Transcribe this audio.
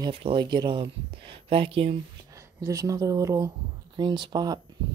You have to like get a vacuum. There's another little green spot.